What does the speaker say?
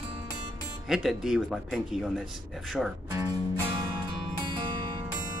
I hit that D with my pinky on that F sharp.